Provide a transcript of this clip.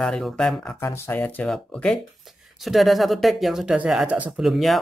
real time akan saya jawab. Oke, sudah ada satu deck yang sudah saya acak sebelumnya.